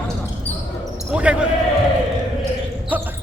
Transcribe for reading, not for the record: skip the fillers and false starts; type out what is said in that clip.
오케이, good.